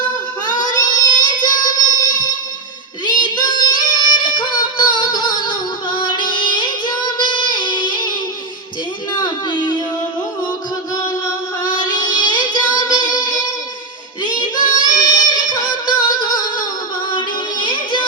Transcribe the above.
হারিয়ে যাবে, হৃদয়ের ক্ষতগুলো বাড়িয়ে যাবে। চেনা প্রিয় মুখগুলো হারিয়ে যাবে, হৃদয়ের ক্ষতগুলো বাড়িয়ে।